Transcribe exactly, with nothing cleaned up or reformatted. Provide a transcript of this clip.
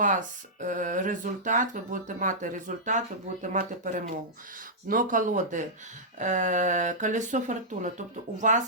Вас е, результат, ви будете мати результат, ви будете мати перемогу. Дно колоди, е, колесо фортуни, тобто у вас.